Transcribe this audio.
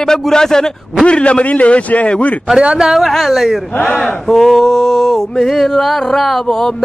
Ba guraasan wir lamadin leheesheehe wir. Aryaadhaha waxaa la yidhi how mihila rabo.